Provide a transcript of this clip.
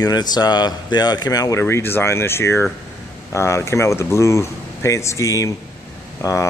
Units, they came out with a redesign this year. Came out with the blue paint scheme.